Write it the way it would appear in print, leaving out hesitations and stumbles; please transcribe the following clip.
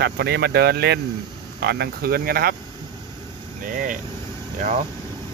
สัตว์พวกนี้มาเดินเล่นตอนกลางคืนกันนะครับ นี่ เดี๋ยว